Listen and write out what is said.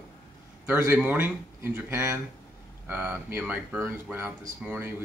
Thursday morning in Japan. Me and Mike Burns went out this morning.